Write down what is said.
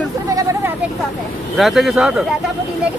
रुपए का बेटा रायते के साथ है। रायते के साथ? रायता पुदीने की।